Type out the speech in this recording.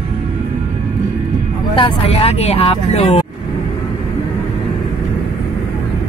Entar saya ge upload.